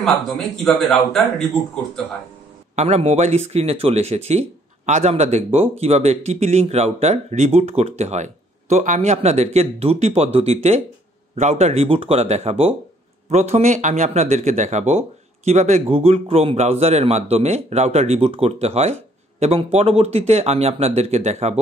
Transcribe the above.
মাধ্যমে কিভাবে router reboot করতে হয়। আমরা মোবাইল স্ক্রিনে চলে এসেছি। আজ আমরা দেখব কিভাবে টিপি link router reboot করতে হয়। তো আমি আপনাদেরকে দুটি পদ্ধতিতে রাউটার রিবুট করা দেখাবো। প্রথমে আমি আপনাদেরকে দেখাবো কিভাবে গুগল ক্রোম ব্রাউজারের মাধ্যমে রাউটার রিবুট করতে হয় এবং পরবর্তীতে আমি আপনাদেরকে দেখাবো।